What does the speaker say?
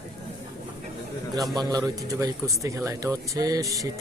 গ্রাম বাংলার ঐতিহ্যবাহী কুস্তি খেলা। এটা হচ্ছে শীত।